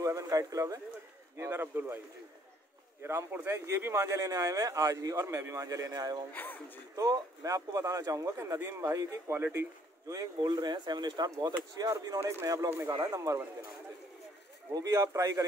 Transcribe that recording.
Haven kite club है। ये इधर अब्दुल भाई, ये रामपुर से है, ये भी मांझा लेने आए हुए हैं आज ही, और मैं भी मांझा लेने आया हुआ हूँ। तो मैं आपको बताना चाहूँगा कि नदीम भाई की क्वालिटी जो एक बोल रहे हैं 7 स्टार बहुत अच्छी है, और भी इन्होंने एक नया ब्लॉक निकाला है नंबर 1 के नाम से, वो भी आप ट्राई करें।